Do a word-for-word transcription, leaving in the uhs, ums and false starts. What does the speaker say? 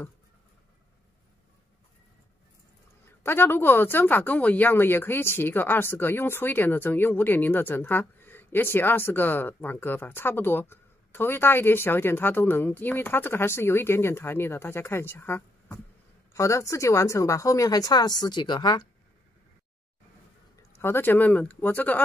大家如果针法跟我一样的，也可以起一个二十个，用粗一点的针，用五点零的针哈，也起二十个网格吧，差不多。头一大一点，小一点，它都能，因为它这个还是有一点点弹力的，大家看一下哈。好的，自己完成吧，后面还差十几个哈。好的，姐妹们，我这个二。